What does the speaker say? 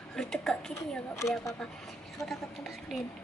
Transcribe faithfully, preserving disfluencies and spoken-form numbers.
Harus tegak gini ya, nggak boleh apa-apa. Aku takutnya pas kalian.